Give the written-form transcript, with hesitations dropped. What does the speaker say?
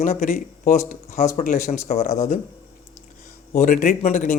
Pre post hospitalisations cover, அதாவது ஒரு ட்ரீட்மெண்ட்டுக்கு நீங்கள்.